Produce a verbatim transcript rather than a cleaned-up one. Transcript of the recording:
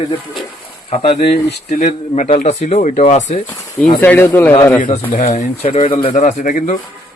এই যে হাতা যে স্টিলের মেটালটা ছিল, ওইটাও আছে। Inside-এও তো leather আছে। এটা ছিল, হ্যাঁ, ইনসাইডেও এটা লেদার আছে। এটা কিন্তু।